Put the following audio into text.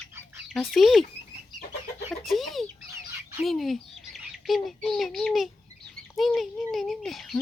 มาสิ มาจี นี่เน่ นี่เน่ นี่เน่ นี่เน่ นี่เน่ นี่เน่ นี่เน่